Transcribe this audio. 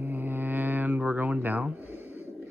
And we're going down.